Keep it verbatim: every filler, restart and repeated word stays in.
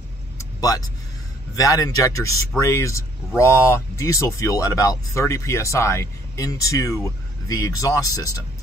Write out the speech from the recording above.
But that injector sprays raw diesel fuel at about thirty P S I into the exhaust system.